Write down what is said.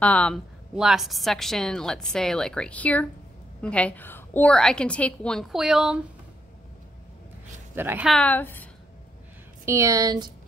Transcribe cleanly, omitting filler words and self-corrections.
last section, let's say like right here, okay? Or I can take one coil that I have and